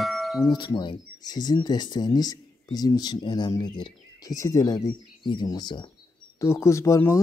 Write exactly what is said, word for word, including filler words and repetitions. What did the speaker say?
Unutmayın, sizin dəstəyiniz bizim üçün önəmlidir. Keçid elədik videomuza. Doqquz barmağın.